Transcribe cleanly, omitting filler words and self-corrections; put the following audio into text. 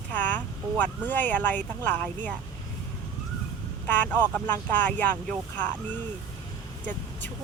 คะปวดเมื่อยอะไรทั้งหลายเนี่ย การออกกำลังกายอย่างโยคะนี่ จะช่